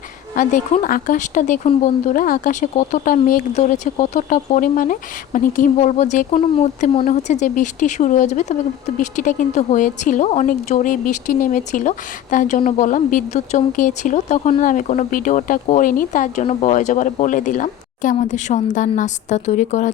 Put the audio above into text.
আর দেখুন আকাশটা দেখুন বন্ধুরা, আকাশে কতটা মেঘ ধরেছে, কতটা পরিমাণে, মানে কি বলবো, যে কোনো মুহূর্তে মনে হচ্ছে যে বৃষ্টি শুরু হয়ে যাবে। তবে কিন্তু বৃষ্টিটা কিন্তু হয়েছিল, অনেক জোরে বৃষ্টি নেমেছিল, তার জন্য বললাম বিদ্যুৎ চমকিয়েছিল। তখন আমি কোনো ভিডিওটা করিনি, তার জন্য বয়স আবার বলে দিলাম। আমাদের সন্ধ্যার নাস্তা তৈরি করার।